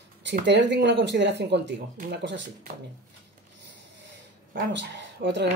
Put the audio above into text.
Sin tener ninguna consideración contigo. Una cosa así también. Vamos a ver, otra.